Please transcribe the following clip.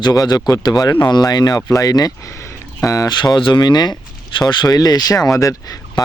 যোগাযোগ করতে পারেন অনলাইনে, অফলাইনে, সরজমিনে, সশরীরে এসে আমাদের।